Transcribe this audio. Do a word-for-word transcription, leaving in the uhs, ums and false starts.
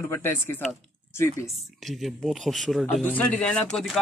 दुपट्टा इसके साथ three piece. ठीक है, बहुत खूबसूरत। अब दूसरा डिजाइन आपको दिखा।